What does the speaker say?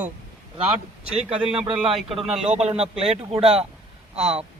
Rod చేయి కదిలినప్పుడల్లా ఇక్కడ ఉన్న లోపల ఉన్న ప్లేట్ కూడా.